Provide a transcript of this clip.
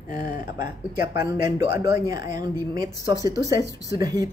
Apa ucapan dan doa-doanya yang di medsos itu saya sudah.